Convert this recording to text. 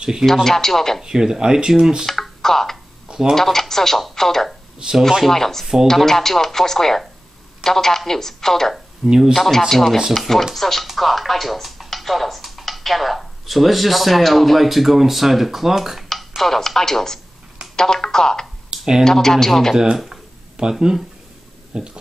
So here's Double tap to open. Here the iTunes, clock, clock, double tap, social, folder, social, 4 new items, folder, double tap to open, 4 square, double tap news, folder, double tap news, and so on and so forth. Social, clock, iTunes, photos, camera. So let's just say I would like to go inside the clock. Photos, iTunes, double clock. And I'm gonna hit the button.